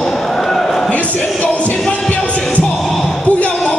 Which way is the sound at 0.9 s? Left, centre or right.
Left.